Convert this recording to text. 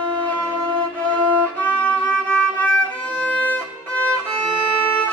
(no speech)